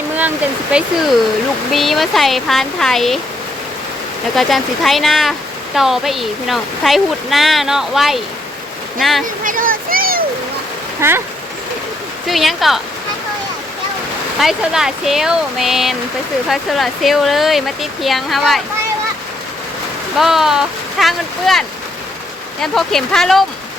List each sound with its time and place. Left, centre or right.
0.2 s speech: centre
4.4 s speech: centre
9.4 s a child's voice: right
11.0 s speech: centre
12.3 s speech: centre
14.3 s speech: centre
20.1 s speech: centre
22.6 s speech: centre